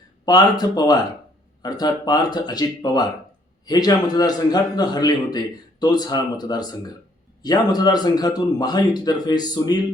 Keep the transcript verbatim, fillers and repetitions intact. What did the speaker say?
पार्थ पवार अर्थात पार्थ अजित पवार हे ज्या मतदारसंघातनं हरले होते, तोच हा मतदारसंघ. या मतदारसंघातून महायुतीतर्फे सुनील.